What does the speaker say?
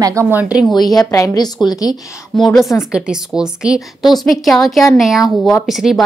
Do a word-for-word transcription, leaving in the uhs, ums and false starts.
Mega monitoring हुई है primary school की, मॉडल संस्कृति स्कूल्स की, तो उसमें क्या क्या नया हुआ पिछली बार।